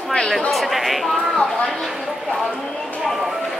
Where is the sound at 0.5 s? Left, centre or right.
Centre.